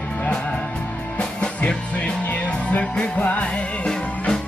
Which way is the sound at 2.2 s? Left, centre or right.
Left.